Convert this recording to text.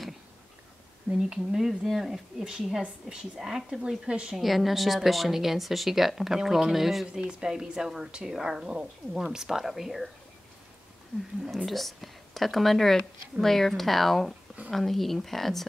Then you can move them if she's actively pushing. Yeah, now she's pushing again, so she got uncomfortable and moved. Then we can move these babies over to our little warm spot over here. You just tuck them under a layer of towel on the heating pad so